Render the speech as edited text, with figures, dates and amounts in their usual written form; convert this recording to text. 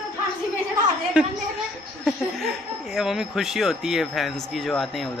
फांसी में चढ़ा दे। ये मम्मी खुशी होती है फैंस की जो आते हैं उधर।